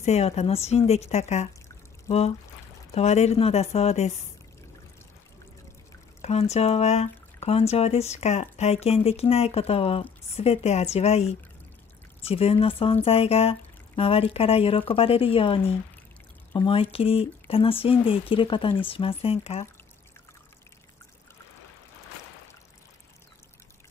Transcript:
生を楽しんできたかを問われるのだそうです。今生は今生でしか体験できないことをすべて味わい、自分の存在が周りから喜ばれるように思い切り楽しんで生きることにしませんか？